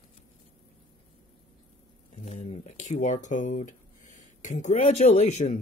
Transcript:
And then a QR code. Congratulations!